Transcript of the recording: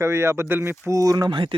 याबद्दल मी पूर्ण माहिती.